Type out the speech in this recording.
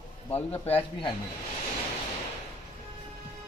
बाजू का पैच भी हैंडमेड है।